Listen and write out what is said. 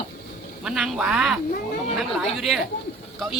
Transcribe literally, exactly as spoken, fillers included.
มานั่งหวานั่งหลายอยู่ดิเก้าอี้